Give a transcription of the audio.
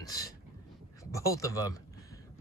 Both of them.